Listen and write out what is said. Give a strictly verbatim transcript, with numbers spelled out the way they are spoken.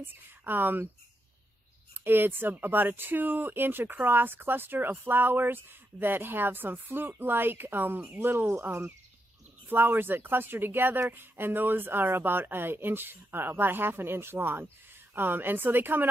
Um, it's a, about a two inch across cluster of flowers that have some flute-like um, little um, flowers that cluster together, and those are about an inch, uh, about a half an inch long. Um, and so they come in